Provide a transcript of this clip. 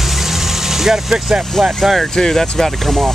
We got to fix that flat tire too. That's about to come off.